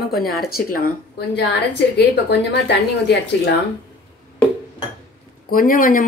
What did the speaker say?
கொஞ்சம் அரைச்சிக்கலாம். கொஞ்சம் அரைச்சிருக்கு. இப்போ கொஞ்சமாக தண்ணி ஊற்றி அரைச்சிக்கலாம். கொஞ்சம் கொஞ்சமாக.